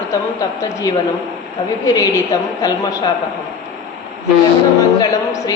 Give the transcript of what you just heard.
తప్తజీవనం కవిభిరీడితం కల్మషాపహం. శ్రవణమంగళం. Shri.